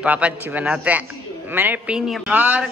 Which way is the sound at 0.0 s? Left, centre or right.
Centre.